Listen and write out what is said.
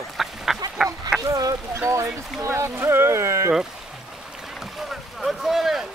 Tschö, bis morgen. Tschö. Ja. Und vorwärts!